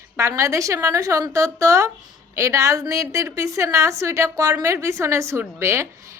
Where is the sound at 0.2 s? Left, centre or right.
Right.